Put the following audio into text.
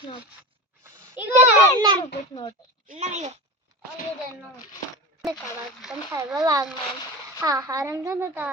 ఇగో. Note. కవాచం సర్వవాంగ్మయం ఆహారం.